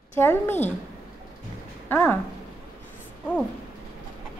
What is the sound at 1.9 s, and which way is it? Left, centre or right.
Speech, centre.